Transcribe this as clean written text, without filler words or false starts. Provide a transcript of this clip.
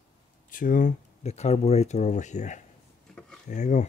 to the carburetor over here. There you go.